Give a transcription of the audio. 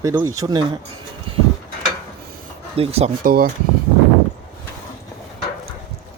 ไปดูอีกชุดหนึ่งฮะ ดูอีกสองตัว